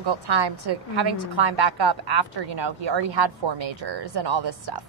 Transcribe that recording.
Time to having to climb back up after, you know, he already had 4 majors and all this stuff.